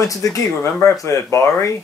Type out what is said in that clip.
Went to the gig, remember I played at Bowery?